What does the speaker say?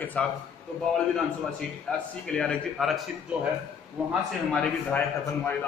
के साथ। तो बावल विधानसभा सीट SC के लिए आरक्षित जो है, वहाँ से हमारे विधायक है बनवारी।